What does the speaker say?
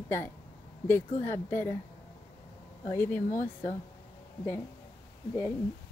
That they could have better, or even more so than.